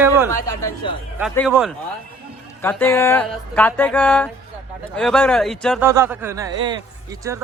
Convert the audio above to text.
बोल काते बोल काते काते का. ए बघ, विचारता जाता का नाही? ए विचारता.